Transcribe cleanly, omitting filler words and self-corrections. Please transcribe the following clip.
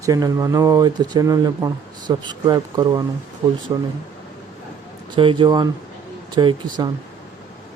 ચેનલમાં નવા હોય તો ચેનલને પણ સબસ્ક્રાઈબ કરવાનું ભૂલશો નહીં. જય જવાન, જય કિસાન.